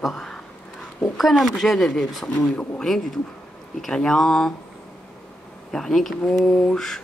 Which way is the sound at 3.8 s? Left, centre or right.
Centre.